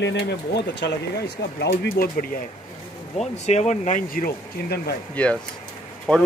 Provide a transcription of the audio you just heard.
लेने में बहुत अच्छा लगेगा। इसका ब्लाउज भी बहुत बढ़िया है। 1790 चिंतन भाई। यस। और।